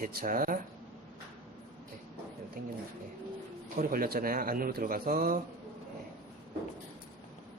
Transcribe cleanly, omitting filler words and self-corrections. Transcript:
대차. 네, 당기는 거. 네. 허리 걸렸잖아요. 안으로 들어가서. 네.